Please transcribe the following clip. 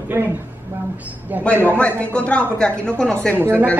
Bueno, vamos. Ya. Bueno, vamos a ver qué encontramos, porque aquí no conocemos. En realidad.